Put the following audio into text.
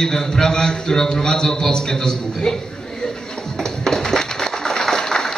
Prawach, które prowadzą Polskę do zguby.